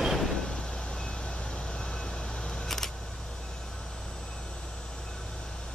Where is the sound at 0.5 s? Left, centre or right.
Left.